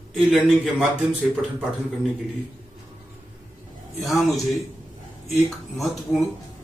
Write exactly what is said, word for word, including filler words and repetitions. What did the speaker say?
E learning के माध्यम से पठन पाठन करने के लिए। यहाँ मुझे एक महत्वपूर्ण।